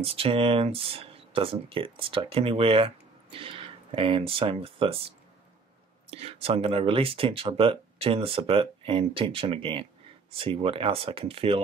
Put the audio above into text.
Turns, doesn't get stuck anywhere, and same with this. So I'm going to release tension a bit, turn this a bit, and tension again. See what else I can feel.